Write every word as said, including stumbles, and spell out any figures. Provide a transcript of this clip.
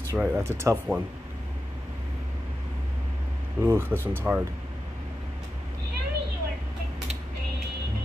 That's right. That's a tough one. Ooh, this one's hard.